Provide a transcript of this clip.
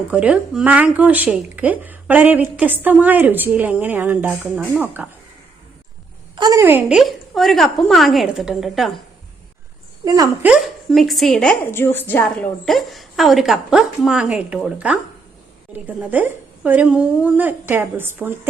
നമുക്കൊരു mango shake വളരെ വ്യത്യസ്തമായ രുചിയിൽ എങ്ങനെയാണ് ഉണ്ടാക്കുന്നത് നോക്കാം. അതിനുവേണ്ടി ഒരു കപ്പ് മാങ്ങ എടുത്തിട്ടുണ്ട് കേട്ടോ. ഇനി നമുക്ക് മിക്സിയുടെ ജ്യൂസ് ജാറിലോട്ട് ആ ഒരു കപ്പ് മാങ്ങ ഇട്ട് കൊടുക്കാം. ഇരിക്കുന്നത് ഒരു 3 ടേബിൾ സ്പൂൺ.